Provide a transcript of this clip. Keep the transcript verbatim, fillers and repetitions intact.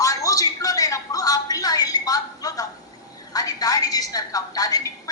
ఆ రోజు ఇంట్లో లేనప్పుడు ఆ పిల్ల వెళ్ళి బాత్రూమ్ లో దాక్కుంది. అది దాడి చేసినారు కాబట్టి. అదే.